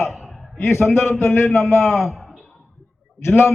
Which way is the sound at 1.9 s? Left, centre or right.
Centre.